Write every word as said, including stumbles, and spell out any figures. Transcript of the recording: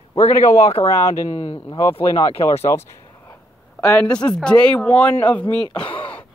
We're gonna go walk around and hopefully not kill ourselves. And this is day one of me.